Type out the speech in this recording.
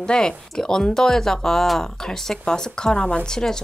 이렇게 언더에다가 갈색 마스카라만 칠해줘.